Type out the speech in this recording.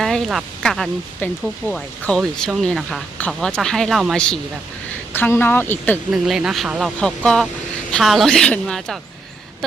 ได้รับการเป็นผู้ป่วยโควิดช่วงนี้นะคะ เขาก็จะให้เรามาฉี่แบบข้างนอกอีกตึกหนึ่งเลยนะคะ เขาก็พาเราเดินมาจาก